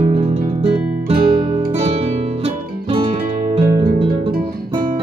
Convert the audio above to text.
(no speech)